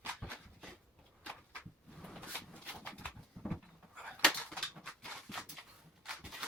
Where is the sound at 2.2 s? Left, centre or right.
Left.